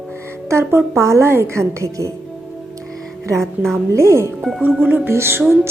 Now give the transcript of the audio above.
তারপর পালা এখান থেকে। রাত নামলে কুকুরগুলো ভীষণ।